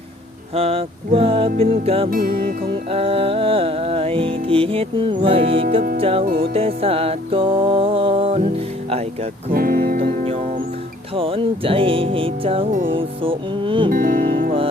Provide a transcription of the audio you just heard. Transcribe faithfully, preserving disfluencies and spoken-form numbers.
หากว่าเป็นกรรมของอ้ายที่เฮ็ดไว้กับเจ้าแต่ชาติก่อนอ้ายก็คงต้องยอมถอนใจให้เจ้าสมหวั